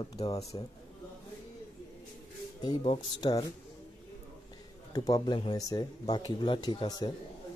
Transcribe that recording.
দেওয়া আছে। এই বক্সটার একটু প্রবলেম হয়েছে, বাকিগুলা ঠিক আছে।